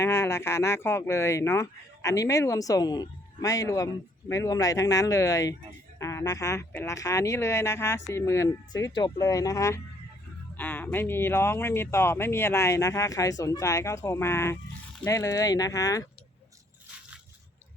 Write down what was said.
นะคะราคาหน้าคอกเลยเนาะอันนี้ไม่รวมส่งไม่รวมอะไรทั้งนั้นเลย นะคะ เป็นราคานี้เลยนะคะ40,000ซื้อจบเลยนะคะ ไม่มีร้องไม่มีต่อไม่มีอะไรนะคะ ใครสนใจก็โทรมาได้เลยนะคะ